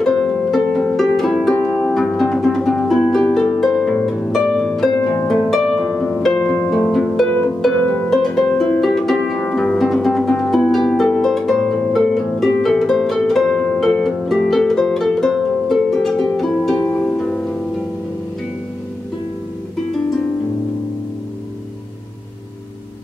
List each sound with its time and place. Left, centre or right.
0.0 s harp: centre
1.6 s harp: centre
2.1 s music: centre
2.9 s harp: centre
4.9 s harp: left
5.3 s harp: centre
6.3 s harp: centre
6.7 s harp: centre
8.1 s harp: centre
8.8 s music: centre
9.6 s harp: centre
16.8 s harp: left